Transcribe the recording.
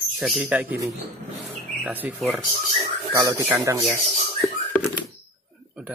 Jadi kayak gini, kasih fur kalau di kandang ya. Udah.